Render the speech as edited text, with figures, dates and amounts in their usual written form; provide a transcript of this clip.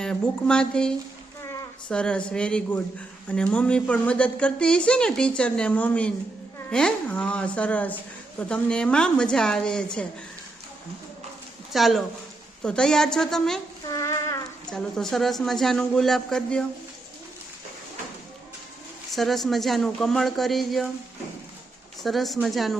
બુકમાંથી? સરસ, very good. અને mummy પણ મદદ કરતી હશે ને ટીચરને, મમ્મીને? હે, હા, સરસ. તો તમને એમાં મજા આવે છે. ચાલો, તો તૈયાર છો તમે? ચાલો, તો સરસ મજાનું ગુલાબ કરી દો, સરસ મજાનું કમળ કરી દો, સરસ મજાનું.